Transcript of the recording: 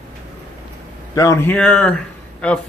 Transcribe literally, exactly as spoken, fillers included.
Down here, F.